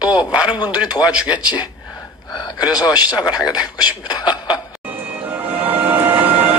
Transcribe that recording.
또 많은 분들이 도와주겠지. 그래서 시작을 하게 된 것입니다.